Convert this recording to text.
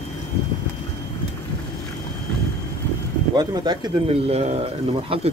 وقت ما اتاكد ان مرحلة.